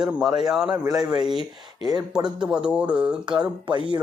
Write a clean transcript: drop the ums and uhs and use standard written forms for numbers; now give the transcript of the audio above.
எதிர்மறையான விளைவை ஏற்படுத்துவதோடு கருப்பையிலும்.